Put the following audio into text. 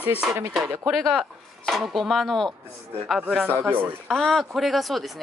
精してるみたいで、これがそのごまの油のカス。ああ、これがそうですね。